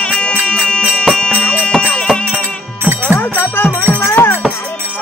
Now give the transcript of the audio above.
தாத்தா.